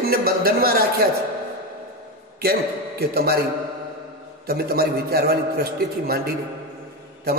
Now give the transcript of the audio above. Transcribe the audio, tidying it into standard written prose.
એમને બંધનમાં રાખ્યા છે. કેમ કે તમે તમારી વિચારવાની દ્રષ્ટિથી માંડીને.